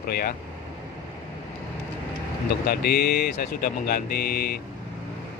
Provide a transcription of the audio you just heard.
Bro ya. Untuk tadi saya sudah mengganti.